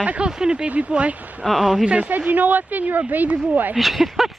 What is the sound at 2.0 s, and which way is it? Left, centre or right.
Speech, right.